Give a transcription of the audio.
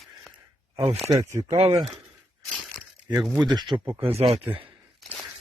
А все цікаве, як буде що показати.